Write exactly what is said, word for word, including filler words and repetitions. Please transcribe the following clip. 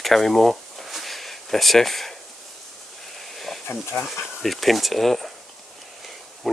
Karrimor S F. Pimped out. He's pimped it out.